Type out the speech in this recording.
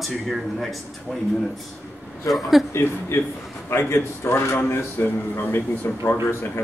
To here in the next 20 minutes. So if I get started on this and I'm making some progress and have